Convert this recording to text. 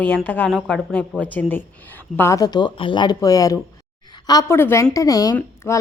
ఎంతగానో కడుపు నొప్పి వచ్చింది. బాధతో అల్లాడిపోయారు. అప్పుడు వెంటనే.